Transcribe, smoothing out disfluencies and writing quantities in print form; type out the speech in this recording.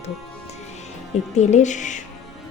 এই তেলের।